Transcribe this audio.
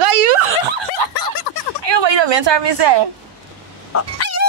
Are you? You the mentor me say?